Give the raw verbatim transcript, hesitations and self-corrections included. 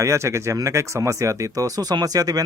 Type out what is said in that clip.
આવ્યા છે કે જેમને કંઈક સમસ્યા હતી. તો શું સમસ્યા હતી બેન?